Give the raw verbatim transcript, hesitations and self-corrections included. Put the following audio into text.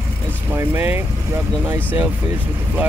That's my man. Grab the nice sailfish with the fly.